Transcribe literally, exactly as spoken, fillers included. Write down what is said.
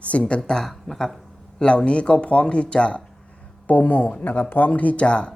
สิ่งต่างๆนะครับ เหล่านี้ก็พร้อมที่จะ โปรโมทนะครับ พร้อมที่จะ